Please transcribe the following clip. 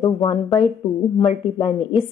तो 1/2 मल्टीप्लाई में इस।